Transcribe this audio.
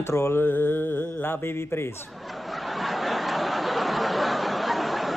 L'avevi preso.